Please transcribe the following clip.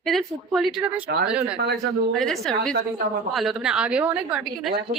এদের ফুড কোয়ালিটিটা বেশ ভালো লাগে, আর এদের সার্ভিস ভালো। মানে আগেও অনেক বারবিকিউ।